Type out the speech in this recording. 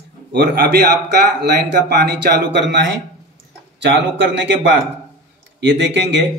और अभी आपका लाइन का पानी चालू करना है। चालू करने के बाद ये देखेंगे।